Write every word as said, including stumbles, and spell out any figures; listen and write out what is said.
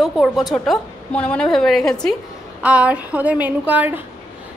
করবো ছোট, মনে মনে ভেবে রেখেছি। আর ওদের মেনু কার্ড।